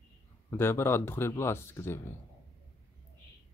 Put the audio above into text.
ودابا راه غتدخلي لبلاصتك دابا.